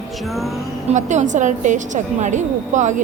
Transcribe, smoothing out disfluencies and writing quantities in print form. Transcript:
ಮತ್ತೆ ಒಂದು ಸಲ ಟೇಸ್ಟ್ ಚೆಕ್ ಮಾಡಿ, ಉಪ್ಪು ಆಗಿಲ್ಲ.